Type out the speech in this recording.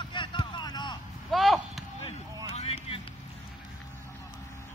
Go!